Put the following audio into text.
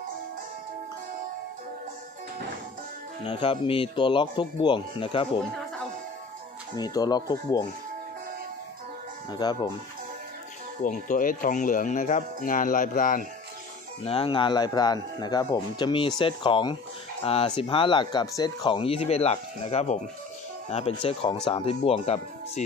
นะครับมีตัวล็อกทุกบ่วงนะครับผม มีตัวล็อกทุกบ่วง นะครับผม บ่วงตัวเอสทองเหลืองนะครับงานลายพราน นะงานลายพรานนะครับผมจะมีเซตของ15 หลักกับเซตของ21 หลักนะครับผม นะเป็นเซตของ30บ่วงกับ